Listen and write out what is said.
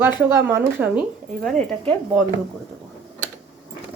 সোগা মানুষ আমি। এবারে এটাকে বন্ধ করে দেবো।